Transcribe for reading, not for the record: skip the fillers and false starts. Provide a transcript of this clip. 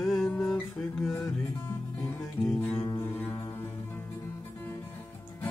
Ένα φεγγάρι είναι και εκείνη.